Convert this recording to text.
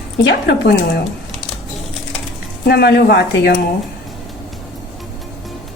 Я пропоную намалювати йому.